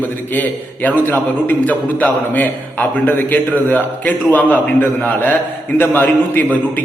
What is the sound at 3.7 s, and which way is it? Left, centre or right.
A man's voice, left.